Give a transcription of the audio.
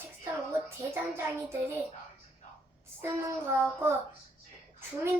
책상하고 대장장이들이 쓰는 거하고 주민.